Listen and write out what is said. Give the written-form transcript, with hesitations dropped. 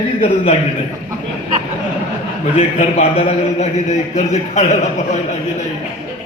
गरज लागली नाही. म्हणजे घर बांधायला गरज लागली नाही, कर्ज काढायला पडायला लागली नाही.